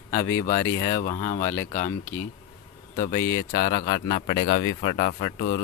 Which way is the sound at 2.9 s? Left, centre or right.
Left.